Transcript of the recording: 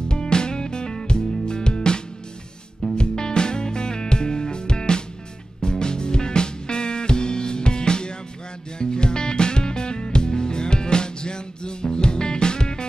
Setiap ada kamu, mengapa jantungku.